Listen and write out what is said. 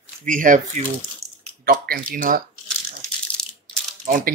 We have few DockAntenna mounting